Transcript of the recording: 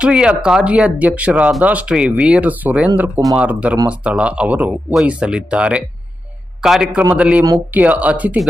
ರಾಷ್ಟ್ರೀಯ ಕಾರ್ಯಾಧ್ಯಕ್ಷರಾದ ಶ್ರೀ ವೀರ್ ಸುರೇಂದ್ರ ಕುಮಾರ್ ಧರ್ಮಸ್ಥಳ ಅವರು ವಹಿಸಲಿದ್ದಾರೆ. ಕಾರ್ಯಕ್ರಮದಲ್ಲಿ ಮುಖ್ಯ ಅತಿಥಿಗಳ.